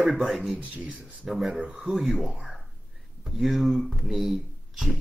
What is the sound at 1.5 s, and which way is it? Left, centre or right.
Speech, right.